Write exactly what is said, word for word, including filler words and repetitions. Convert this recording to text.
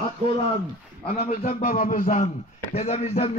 Hakkı olan anamızdan, babamızdan, dedemizden.